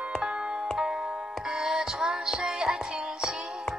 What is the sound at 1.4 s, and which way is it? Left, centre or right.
Music, centre.